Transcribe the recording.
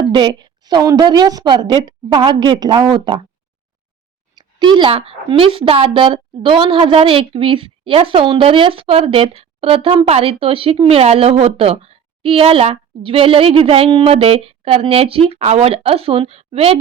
मध्ये सौंदर्य स्पर्धेत भाग घेतला होता. तिला मिस दादर 2021 या सौंदर्य स्पर्धेत प्रथम पारितोषिक मिळालं होतं. टियाला ज्वेलरी डिझाईनमध्ये करण्याची आवड असून.